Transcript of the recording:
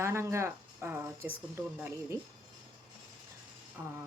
నిదానంగా చేసుకుంటూ ఉండాలి ఇది.